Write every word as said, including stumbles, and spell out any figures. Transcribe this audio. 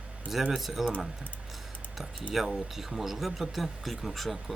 З'являться елементи. Так, я от їх можу вибрати, клікнувши.